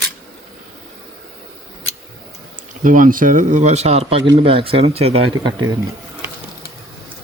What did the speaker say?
ഇത് one side ഇതുപോലെ ഷാർപ്പാക്കിന്റെ back സൈഡും ചെറുതായിട്ട് കട്ട് ചെയ്തിട്ടുണ്ട്.